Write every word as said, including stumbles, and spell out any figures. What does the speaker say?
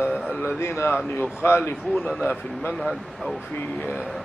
الذين يعني يخالفوننا في المنهج أو في.